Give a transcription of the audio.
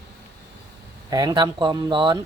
แผงทำความร้อน